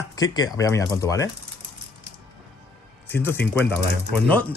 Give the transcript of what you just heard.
¿Qué? A ver, mira cuánto vale. 150, Brian. Pues no,